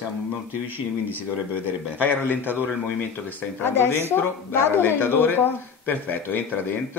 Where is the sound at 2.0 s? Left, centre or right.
Left.